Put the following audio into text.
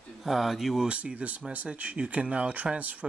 You will see this message. You can now transfer.